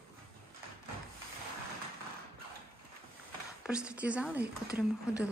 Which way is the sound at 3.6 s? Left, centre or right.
Centre.